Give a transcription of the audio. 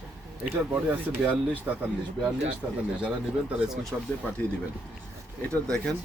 এটার বডি আছে 42 43, 42 43। যারা নেবেন তারা স্ক্রিনশট দিয়ে পাঠিয়ে দিবেন। এটা দেখেন।